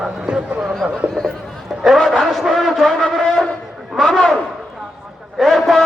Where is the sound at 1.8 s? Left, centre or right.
Centre.